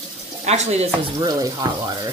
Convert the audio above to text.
Actually, this is really hot water.